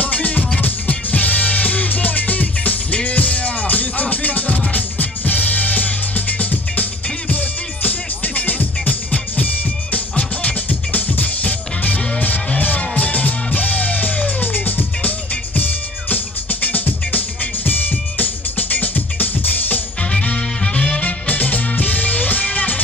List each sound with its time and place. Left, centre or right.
0.0 s music: left
20.0 s music: left